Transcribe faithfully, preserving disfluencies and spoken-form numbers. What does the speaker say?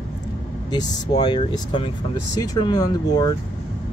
This wire is coming from the C terminal on the board.